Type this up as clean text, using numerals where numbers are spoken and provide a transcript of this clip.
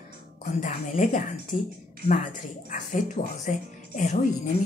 con dame eleganti, madri affettuose, eroine.